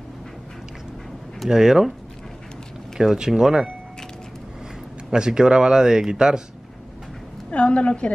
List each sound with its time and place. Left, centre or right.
1.5 s speech: centre
3.0 s speech: centre
5.1 s speech: centre
7.5 s a woman's voice: left